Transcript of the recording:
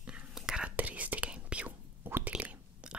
Caratteristiche in più utili.